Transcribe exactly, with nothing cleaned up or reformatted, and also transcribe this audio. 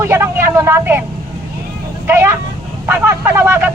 Yan ang iano natin. Kaya, panawagan.